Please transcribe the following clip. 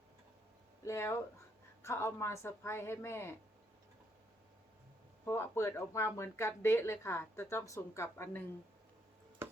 แล้วเขาเอามาเซอร์ไพรส์ให้แม่ เพราะว่าเปิดออกมาเหมือนกันเดะเลยค่ะ แต่ต้องส่งกลับอันนึง